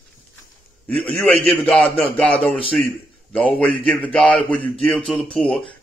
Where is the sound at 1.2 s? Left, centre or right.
Centre.